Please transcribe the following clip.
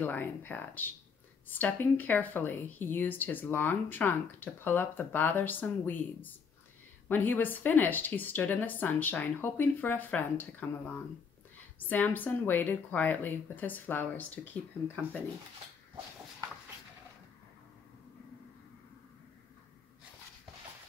Dandelion patch. Stepping carefully, he used his long trunk to pull up the bothersome weeds. When he was finished, he stood in the sunshine, hoping for a friend to come along. Samson waited quietly with his flowers to keep him company.